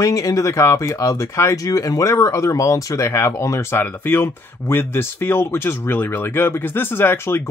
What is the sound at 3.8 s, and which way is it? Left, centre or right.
Speech, left.